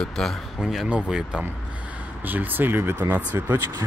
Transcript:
Это у нее новые там жильцы, любит она цветочки.